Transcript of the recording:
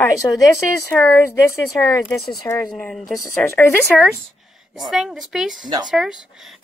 Alright, so this is hers, this is hers, this is hers, and then this is hers. Or is this hers? This thing? This piece? No. This hers?